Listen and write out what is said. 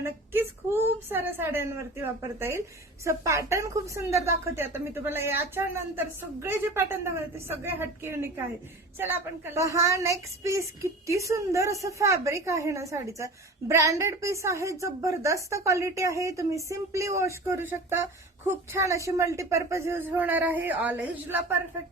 नक्कीच खूप साऱ्या साड्यांवरती वापरता येईल. सो पॅटर्न खूप सुंदर दाखवते आता मी तुम्हाला. याच्यानंतर सगळे जे पॅटर्न दाखवते ते सगळे हटके युनिक आहेत. चला आपण पहा नेक्स्ट पीस. किती सुंदर असं फॅब्रिक आहे ना साडीचं. ब्रँडेड पीस आहे, जबरदस्त क्वालिटी आहे. तुम्ही सिम्पली वॉश करू शकता. खूप छान अशी मल्टीपर्पज यूज होणार आहे. ऑल एजला परफेक्ट.